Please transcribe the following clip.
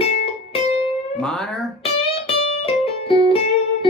Minor.